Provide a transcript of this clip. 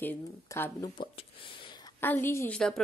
Porque não cabe, não pode. Ali, gente, dá pra